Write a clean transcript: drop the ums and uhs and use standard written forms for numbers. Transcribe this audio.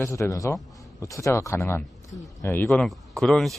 해소되면서 투자가 가능한, 예, 이거는 그런.